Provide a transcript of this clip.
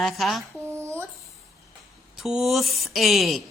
อะไรคะ Tooth Toothache.